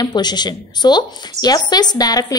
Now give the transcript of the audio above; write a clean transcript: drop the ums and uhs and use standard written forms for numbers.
Position. So F is directly